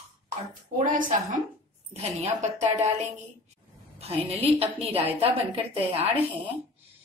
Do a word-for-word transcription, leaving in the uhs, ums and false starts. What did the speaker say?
और थोड़ा सा हम धनिया पत्ता डालेंगे। फाइनली अपनी रायता बनकर तैयार है।